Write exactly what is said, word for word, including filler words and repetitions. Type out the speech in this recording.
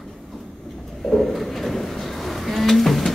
And